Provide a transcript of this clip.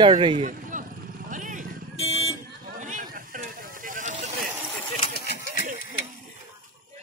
चढ़ रही है।